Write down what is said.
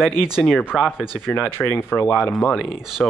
That eats into your profits if you're not trading for a lot of money. So